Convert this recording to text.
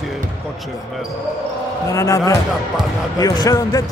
Je počeo, ne znam. Da ne nabrajam. Pa nadalje. I još jedan detalj.